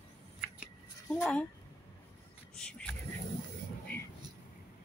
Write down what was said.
Wala ah.